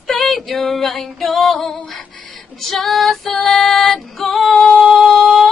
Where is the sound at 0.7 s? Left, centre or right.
Centre.